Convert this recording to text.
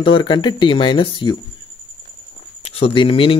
ఎంతవరకు అంటే tea minus you. So దీని మీనింగ్.